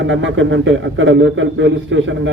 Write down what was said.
నమ్మకం ఉంటే అక్కడ local police station.